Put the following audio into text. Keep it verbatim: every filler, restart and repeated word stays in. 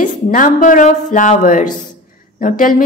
Number of flowers. Now tell me.